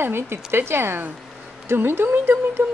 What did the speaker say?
ダメって言ったじゃん。ダメダメダメダメ。